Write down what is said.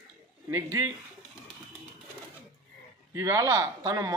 నెగ్గి ఈవేళ తన.